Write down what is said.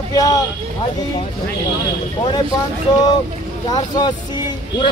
रुपया हाजी 475, 480।